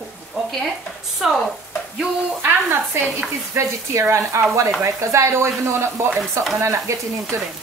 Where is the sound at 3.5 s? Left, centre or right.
Right.